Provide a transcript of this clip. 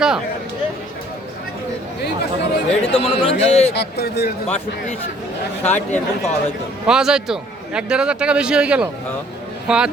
এটি তো মনে করেন যে 62, 60 এরকম পাওয়া যায় তো। পাওয়া যায় তো, 1-1.5 হাজার টাকা বেশি হয়ে গেল। হ্যাঁ।